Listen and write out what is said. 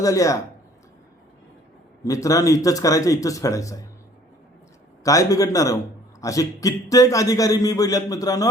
झाल्या. मित्रांनो, इथंच करायचं, इथंच फेडायचं आहे. काय बिघडणार हो? असे कित्येक अधिकारी मी बघितल्यात मित्रांनो.